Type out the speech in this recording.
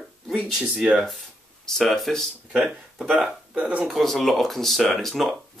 Reaches the Earth's surface, okay, but that doesn't cause a lot of concern. It's not